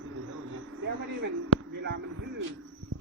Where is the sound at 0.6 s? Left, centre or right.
Right.